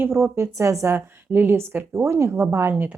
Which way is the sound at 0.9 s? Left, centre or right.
Right.